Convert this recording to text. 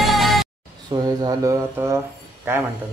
सो हे झालं. आता काय म्हणतात?